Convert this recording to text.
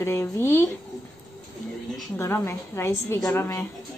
Gravy गरम है, rice भी गरम है।